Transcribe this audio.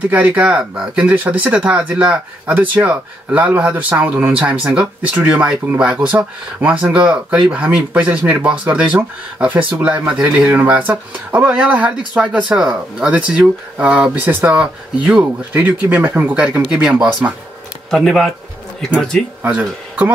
क्रान्तिकारीका केन्द्रीय सदस्य तथा जिल्ला अध्यक्ष लालबहादुर साउद हुनुहुन्छ, हामीसँग स्टुडियोमा आइपुग्नु भएको छ। उहाँसँग करिब हामी 45 मिनट बहस गर्दैछौँ। फेसबुक लाइभमा धेरैले हेरिरहनु भएको छ। अब यहाँलाई हार्दिक स्वागत छ अध्यक्षज्यू, विशेष त यो रेडियो केबिएम एफएमको कार्यक्रम केबिएम बहसमा। धन्यवाद हिक्मतजी। हजुर।